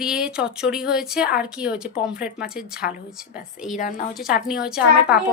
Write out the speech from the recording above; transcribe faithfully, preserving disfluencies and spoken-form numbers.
দিয়ে চচ্চড়ি হয়েছে, আর কি হয়েছে, পমফ্রেট মাছের ঝাল হয়েছে, ব্যাস এই রান্না হয়েছে। চাটনি হয়েছে, আমের পাঁপড়।